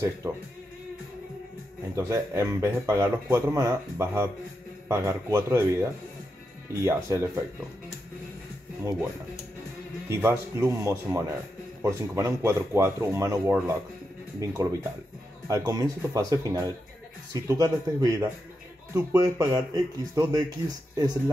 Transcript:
Esto. Entonces, en vez de pagar los 4 mana, vas a pagar 4 de vida y hace el efecto. Muy buena. Tivaz Gloom Summoner. Por 5 mana un 4-4, humano Warlock, vínculo vital. Al comienzo de tu fase final, si tú ganaste vida, tú puedes pagar X, donde X es la